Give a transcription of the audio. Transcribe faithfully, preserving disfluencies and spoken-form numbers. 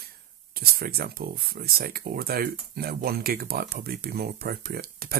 Just for example, for sake, although no, one gigabyte probably be more appropriate, depending.